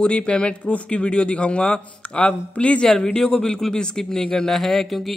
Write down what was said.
पूरी payment proof की video दिखाऊंगा। आप प्लीज़ यार वीडियो को बिल्कुल भी स्किप नहीं करना है, क्योंकि।